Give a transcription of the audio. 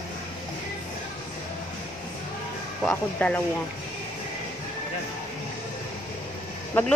Kuha ako dalawa.